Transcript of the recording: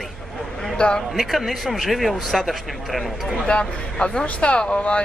Da. Nikad nisam živio u sadašnjem trenutku. Da, a znaš šta,